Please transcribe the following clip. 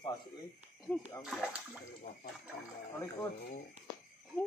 Pas euy. Si Ambo. Assalamualaikum.